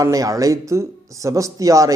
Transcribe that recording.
அழைத்து செபஸ்தியாரை.